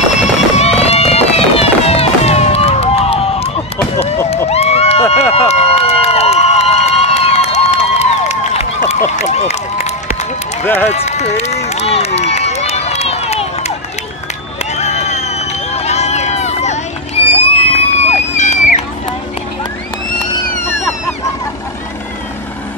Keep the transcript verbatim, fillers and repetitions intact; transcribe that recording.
That's crazy.